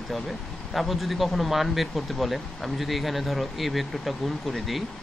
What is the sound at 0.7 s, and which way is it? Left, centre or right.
Speech, centre.